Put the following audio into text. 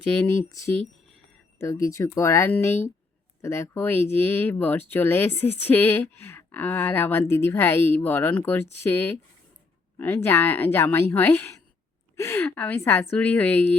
চেয়ে নিচ্ছি, তো কিছু করার নেই। তো দেখো এই যে বর চলে এসেছে, আর আমার দিদিভাই বরণ করছে, জামাই হয়, আমি শাশুড়ি হয়ে গিয়ে।